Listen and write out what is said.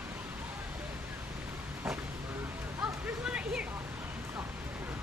Oh, there's one right here. Stop.